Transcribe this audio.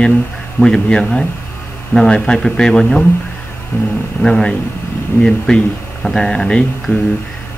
មានមួយចំហៀងហើយហ្នឹងហើយ File PP របស់ខ្ញុំហ្នឹងហើយមាន2ប៉ុន្តែអានេះគឺ។